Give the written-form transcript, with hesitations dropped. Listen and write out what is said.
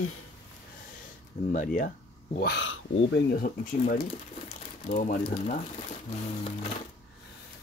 몇 마리야? 우와, 560마리? 너무 많이 샀나?